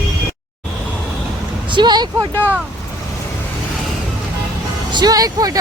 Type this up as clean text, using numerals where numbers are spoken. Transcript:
शिवाय एक फोटो, शिवाय एक फोटो.